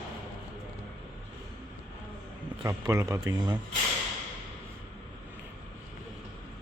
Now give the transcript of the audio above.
கப்பலை பார்த்தீங்களா?